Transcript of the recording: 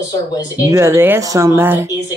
You better ask somebody.